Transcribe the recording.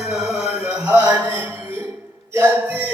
Halim geldi.